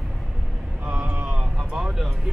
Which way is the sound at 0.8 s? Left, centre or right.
Right.